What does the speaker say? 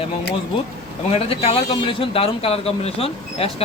এবং মজবুত। এবং এটা যে কালার কম্বিনেশন, দারুণ colour combination, ash.